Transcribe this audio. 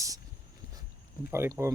Pare po.